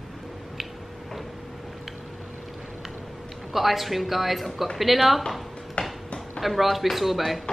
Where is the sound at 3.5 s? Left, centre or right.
Centre.